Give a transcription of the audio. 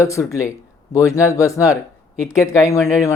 सुटले. भोजनास बसणार इतक्यात काही मंडळी.